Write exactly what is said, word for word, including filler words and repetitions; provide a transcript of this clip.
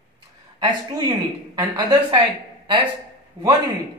as two unit and other side as one unit.